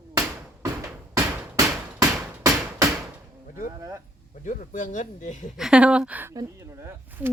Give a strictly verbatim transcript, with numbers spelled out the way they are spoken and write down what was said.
วันหยุด วันหยุดมันเปลืองเงินดิ นี่แล้ว.